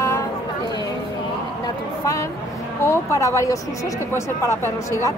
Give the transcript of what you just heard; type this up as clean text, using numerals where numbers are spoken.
Naturfan, o para varios usos que puede ser para perros y gatos.